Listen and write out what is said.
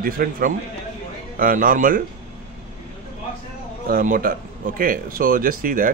Different from normal motor. Okay, so just see that.